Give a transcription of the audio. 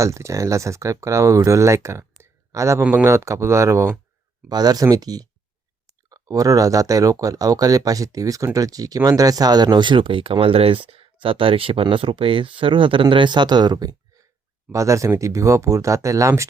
तर चॅनलला सबस्क्राईब करा व व्हिडिओला लाईक करा. आज आपण बघणार आहोत कापूस बाजार भाव. बाजार समिती वरोरा जात आहे लोकल. अवकाळी 523 क्विंटलची किमान दर आहे 6900 रुपये, कमाल दर आहे 7150 रुपये, सर्वसाधारण दर आहे 7000 रुपये. बाजार समिती भिवापूर जात आहे लांब.